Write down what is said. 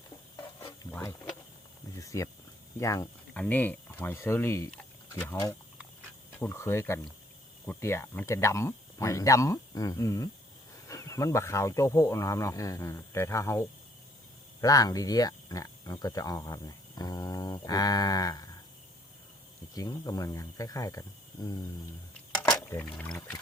ไว้ มันจะเสียบย่าง อันนี้หอยเชอรี่ตี้เฮาคุ้นเคยกั๋นกู้เตื้อ มันจะดำ หอยดำ มันบ่ขาวโจ๊ะโฮะนะครับเนาะ แต่ถ้าเฮาล้างดีๆ อะ เนี่ย มันก็จะออกครับเนี่ย อ๋อ จริงๆ มันก็เหมือนกั๋น คล้ายๆ กั๋น แต่มา